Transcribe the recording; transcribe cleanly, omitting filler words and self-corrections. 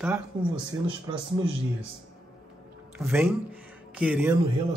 Com você nos próximos dias. Vem querendo